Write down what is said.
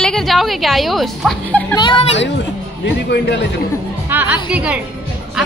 लेकर जाओगे क्या आयुष? नहीं आयुष दीदी को इंडिया ले चलो। हाँ, आपके घर।